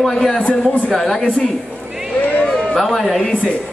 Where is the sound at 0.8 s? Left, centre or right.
Centre.